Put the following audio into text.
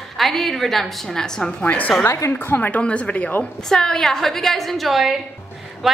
I need redemption at some point, so like and comment on this video. So yeah, hope you guys enjoyed.